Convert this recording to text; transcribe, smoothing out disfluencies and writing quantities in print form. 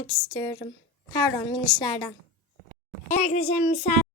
İstiyorum. Pardon, minişlerden. Evet arkadaşlar, misafir.